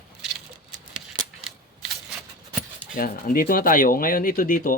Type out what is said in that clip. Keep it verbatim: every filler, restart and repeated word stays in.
Yan, andito na tayo. Ngayon ito dito.